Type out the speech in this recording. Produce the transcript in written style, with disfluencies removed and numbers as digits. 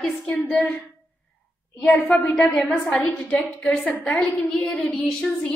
इसके अंदर ये alpha, beta, gamma सारी डिटेक्ट कर सकता है, लेकिन ये रेडिएशंस।